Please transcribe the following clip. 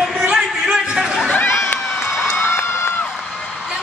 มือไล่หนีด้วยครับ